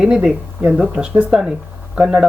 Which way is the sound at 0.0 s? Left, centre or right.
Centre.